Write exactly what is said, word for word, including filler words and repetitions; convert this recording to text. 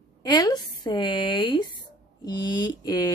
El seis y